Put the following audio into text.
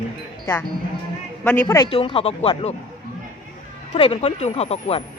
จ้ะ วันนี้ผู้ใดจูงเขาประกวดลูก ผู้ใดเป็นคนจูงเขาประกวด